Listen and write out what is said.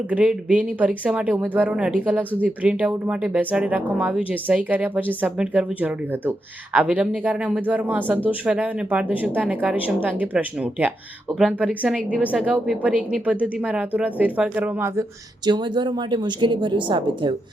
Grade 2ની પરીક્ષા માટે ઉમેદવારોને 2.5 કલાક સુધી પ્રિન્ટ આઉટ માટે બેસાડી રાખવામાં આવ્યું, જે સહી કર્યા પછી સબમિટ કરવું જરૂરી હતું. આ વિલંબને કારણે ઉમેદવારોમાં અસંતોષ ફેલાયો અને પારદર્શકતા અને કાર્યક્ષમતા અંગે પ્રશ્નો ઉઠ્યા. ઉપરાંત પરીક્ષાના એક દિવસ અગાઉ પેપર 1ની પદ્ધતિમાં રાતોરાત ફેરફાર કરવામાં આવ્યો, જે ઉમેદવારો માટે મુશ્કેલીભર્યું સાબિત થયું.